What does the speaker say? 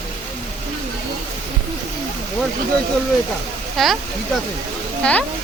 তোমার পুজোয় চলবে এটা। হ্যাঁ। ঠিক আছে। হ্যাঁ।